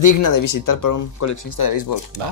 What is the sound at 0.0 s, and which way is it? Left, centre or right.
Speech, left.